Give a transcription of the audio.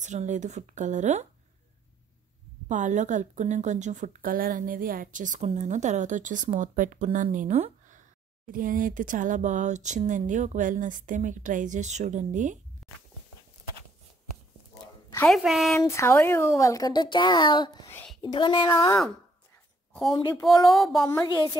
అవసరం లేదు food colour. పాల్లో కలుపుకుని నేను కొంచెం ఫుడ్ కలర్ అనేది యాడ్ చేసుకున్నాను. తర్వాత వచ్చేసి మూత పెట్టుకున్నాను నేను. బిర్యానీ అయితే చాలా బాగా వచ్చిందండి. ఒకవేళ నచ్చితే మీకు ట్రై చేసి చూడండి. Hi friends, how are you? Welcome to channel. ఇదిగో నేను హోమ్ డిపోలో బొమ్మలు చేసి.